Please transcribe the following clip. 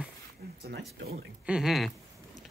It's a nice building. Mm-hmm.